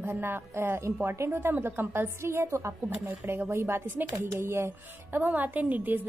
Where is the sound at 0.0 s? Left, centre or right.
Right.